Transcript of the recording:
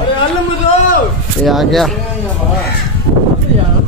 ये आ गया।